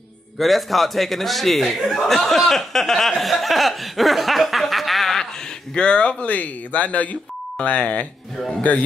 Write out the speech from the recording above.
Girl, that's called taking a shit. Girl, please. I know you lying. Girl,